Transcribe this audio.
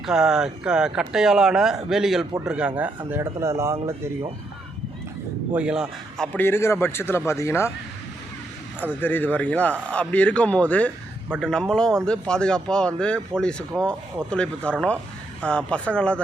கட்டையாலான வேலிகள் போட்டிருக்காங்க. அந்த இடத்துல லாங்கில் தெரியும், ஓகேங்களா? அப்படி இருக்கிற பட்சத்தில் பார்த்தீங்கன்னா அது தெரியுது பாருங்களா. அப்படி இருக்கும்போது பட் நம்மளும் வந்து பாதுகாப்பாக வந்து போலீஸுக்கும் ஒத்துழைப்பு தரணும். பசங்கள்லாம்.